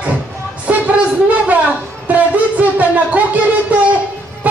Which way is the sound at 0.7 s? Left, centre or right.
Centre.